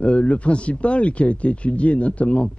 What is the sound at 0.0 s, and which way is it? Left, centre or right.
Speech, left.